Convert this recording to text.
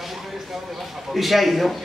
Y se ha ido.